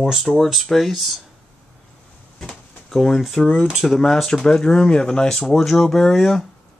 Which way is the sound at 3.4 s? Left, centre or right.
Left.